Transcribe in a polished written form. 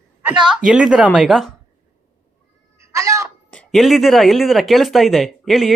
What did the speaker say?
Hello. ಎಲ್ಲಿದ್ದೀರಾ ಅಮ್ಮ ಈಗ? ಹಲೋ. ಎಲ್ಲಿದ್ದೀರಾ, ಎಲ್ಲಿದ್ದೀರಾ? ಕೇಳಿಸ್ತಾ ಇದೆ, ಹೇಳಿ.